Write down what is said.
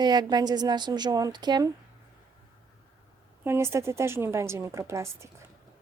Jak będzie z naszym żołądkiem? No niestety też nie będzie mikroplastik.